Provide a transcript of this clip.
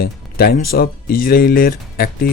Times of ইসরায়েলের একটি